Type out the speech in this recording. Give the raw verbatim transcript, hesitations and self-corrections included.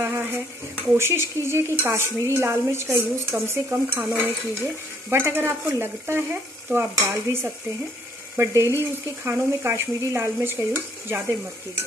रहा है। कोशिश कीजिए कि काश्मीरी लाल मिर्च का यूज़ कम से कम खानों में कीजिए, बट अगर आपको लगता है तो आप डाल भी सकते हैं, but daily use के खानों में काश्मीरी लाल मिर्च का यूज़ ज़्यादा मत कीजिए।